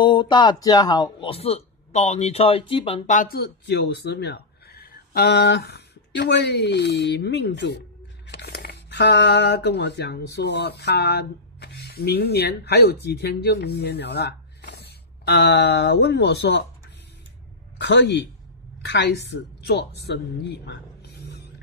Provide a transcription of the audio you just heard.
大家好，我是多尼菜，基本八字90秒。一位命主，他跟我讲说，他明年还有几天就明年了啦。问我说，可以开始做生意吗？